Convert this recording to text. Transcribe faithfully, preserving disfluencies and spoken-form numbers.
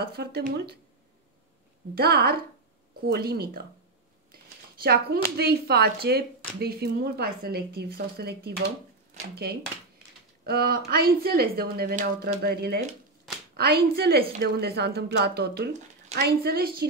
Foarte mult, dar cu o limită. Și acum vei face, vei fi mult mai selectiv sau selectivă, ok? Uh, ai înțeles de unde veneau trădările, ai înțeles de unde s-a întâmplat totul, ai înțeles cine